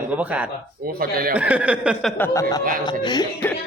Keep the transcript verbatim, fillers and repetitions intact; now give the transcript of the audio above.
ก็บ่ขาด โอ้เข้าใจแล้วว่างเสร็จแล้ว